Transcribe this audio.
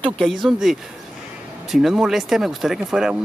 Que ahí es donde, si no es molestia, me gustaría que fuera un